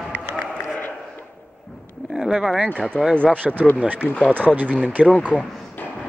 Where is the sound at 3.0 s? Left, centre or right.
Left.